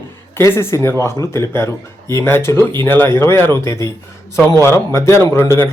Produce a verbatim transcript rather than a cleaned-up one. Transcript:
KCC నిర్వాహకులు తెలిపారు. ఈ మ్యాచ్లు ఈ నెల ఇరవై ఆరవ తేదీ సోమవారం మధ్యాహ్నం రెండు గంటల.